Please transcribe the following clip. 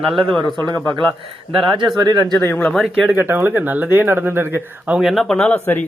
நல்லது வரும் சொல்லுங்க பார்க்கலாம். இந்த ராஜேஸ்வரி ரஞ்சிதா இவங்கள மாதிரி கேடு கெட்டவங்களுக்கு நல்லதே நடந்துட்டு இருக்கு. அவங்க என்ன பண்ணாலும் சரி.